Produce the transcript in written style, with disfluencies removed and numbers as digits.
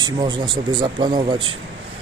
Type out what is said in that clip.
Można sobie zaplanować.